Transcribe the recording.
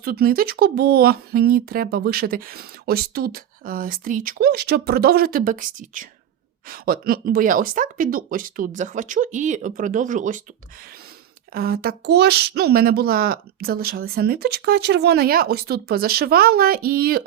Тут ниточку, бо мені треба вишити ось тут стрічку, щоб продовжити backstitch. От, ну, бо я ось так піду, ось тут захвачу і продовжу ось тут. Також, ну, у мене була, залишалася ниточка червона, я ось тут позашивала і